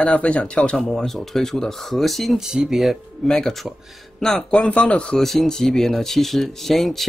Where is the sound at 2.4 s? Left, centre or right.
Centre.